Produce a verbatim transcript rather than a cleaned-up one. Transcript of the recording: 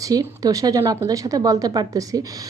তো সেজন্য আপনাদের সাথে বলতে পারতেছি।